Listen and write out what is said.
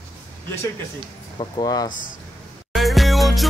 ये शर्ट कैसी? बकवास।